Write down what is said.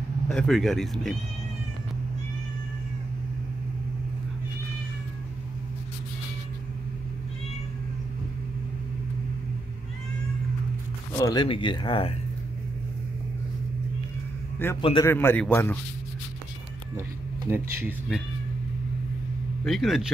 I forgot his name. Oh, let me get high. Voy a poner el marihuano. No, no chisme. Are you gonna jump?